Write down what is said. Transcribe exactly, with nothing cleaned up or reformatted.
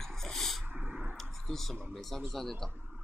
福島めちゃめちゃ出た。